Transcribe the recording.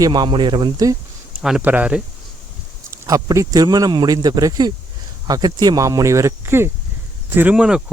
மாமுனிவரை வந்து அனுப்புகிறாரு. அப்படி திருமணம் முடிந்த பிறகு அகத்திய மாமுனிவருக்கு திருமண